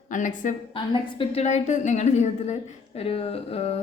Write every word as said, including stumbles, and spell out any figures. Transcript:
അൺഎക്സ് unexpected ആയിട്ട് നിങ്ങളുടെ ജീവിതത്തിൽ ഒരു.